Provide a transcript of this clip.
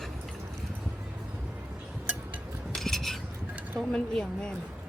โต๊ะมันเอียงแน่